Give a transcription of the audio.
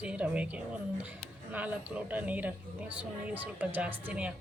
ರವೆಗೆ ಒಂದು 4 ಲೋಟ ನೀರು ಹಾಕಿದ್ದೀನಿ. ಸೊ ನೀರು ಸ್ವಲ್ಪ ಜಾಸ್ತಿನೇ.